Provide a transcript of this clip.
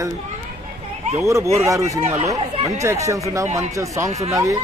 ఎవరు బోర్ గారు సినిమాలో మంచి యాక్షన్స్ ఉన్నాయి, మంచి సాంగ్స్ ఉన్నవి.